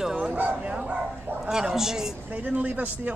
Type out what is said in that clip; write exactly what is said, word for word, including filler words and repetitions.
Dogs, yeah. You know, she's They, they didn't leave us the